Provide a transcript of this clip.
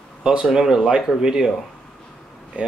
Also remember to like our video.